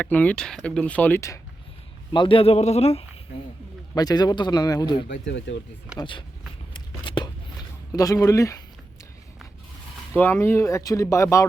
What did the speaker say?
এক নং ইট, একদম সলিড মাল। দেওয়া দেওয়া পড়তেছে না ভাই, চাইতে পড়তেছে না? হুদই। বাচ্চা বাচ্চা করতেছে। আচ্ছা দর্শক মণ্ডলী, তো আমি অ্যাকচুয়ালি 12।